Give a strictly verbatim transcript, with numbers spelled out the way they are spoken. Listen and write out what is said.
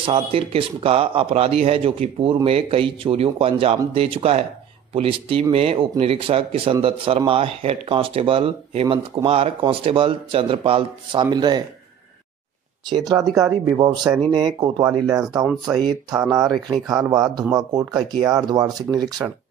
शातिर किस्म का अपराधी है, जो कि पूर्व में कई चोरियों को अंजाम दे चुका है। पुलिस टीम में उप निरीक्षक Kishan Dutt Sharma, head constable Hemant Kumar, constable Chandrapal शामिल रहे। क्षेत्राधिकारी विभव सैनी ने कोतवाली लैंसडाउन सहित थाना रिखणी खाल व धुमाकोट का किया अर्धवार्षिक निरीक्षण।